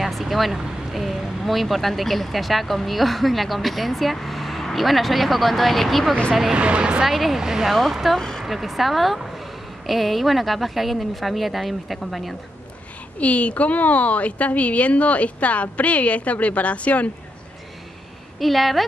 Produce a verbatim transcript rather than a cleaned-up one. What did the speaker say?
Así que bueno, eh, muy importante que él esté allá conmigo en la competencia. Y bueno, yo viajo con todo el equipo que sale desde Buenos Aires el tres de agosto, creo que es sábado. Eh, y bueno, capaz que alguien de mi familia también me está acompañando. ¿Y cómo estás viviendo esta previa, esta preparación? Y la verdad